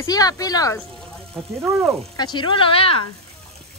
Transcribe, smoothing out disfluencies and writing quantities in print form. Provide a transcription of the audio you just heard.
Sí, va, Pilos. Cachirulo. Cachirulo, vea.